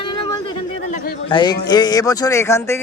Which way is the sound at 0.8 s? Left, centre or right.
Left.